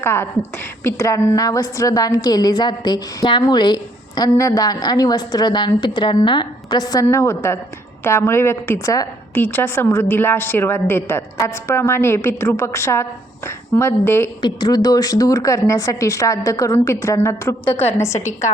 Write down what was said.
काळात पितरांना वस्त्रदान केले जाते. यामुळे अन्नदान आणि वस्त्रदान पितरांना प्रसन्न होतात. त्यामुळे व्यक्तीचा तिच्या समृद्धीला आशीर्वाद देतात. त्याचप्रमाणे पितृपक्षात मध्ये पितृदोष दूर करण्यासाठी श्राद्ध करून पितरांना तृप्त करण्यासाठी.